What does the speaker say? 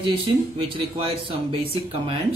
Which requires some basic commands.